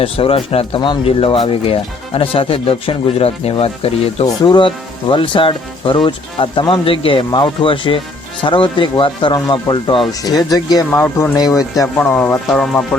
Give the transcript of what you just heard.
સૌરાષ્ટ્રના તમામ જિલ્લાઓ આવી ગયા અને સાથે દક્ષિણ ગુજરાતની વાત કરીએ તો સુરત, વલસાડ, ભરૂચ આ તમામ જગ્યાએ માવઠું હશે. સાર્વત્રિક વાતાવરણમાં પલટો આવશે. જે જગ્યાએ માવઠું નહીં હોય ત્યાં પણ વાતાવરણમાં.